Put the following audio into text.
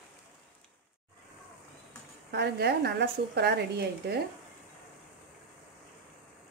பாருங்கள், நல்லா சூப்பராக ரெடி ஆகிட்டு.